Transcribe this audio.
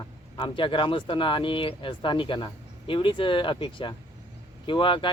आमच्या ग्रामस्थांना आणि स्थानिकांना एवढीच अपेक्षा किंवा काय.